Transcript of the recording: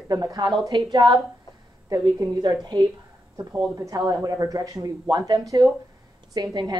The McConnell tape job, that we can use our tape to pull the patella in whatever direction we want them to. Same thing.